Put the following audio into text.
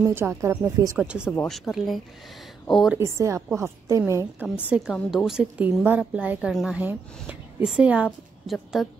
में जाकर अपने फेस को अच्छे से वॉश कर लें और इसे आपको हफ्ते में कम से कम 2 से 3 बार अप्लाई करना है। इसे आप जब तक